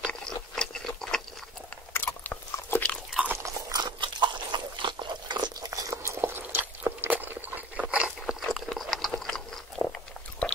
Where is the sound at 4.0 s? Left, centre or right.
Right.